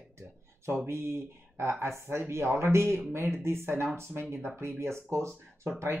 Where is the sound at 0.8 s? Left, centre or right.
Right.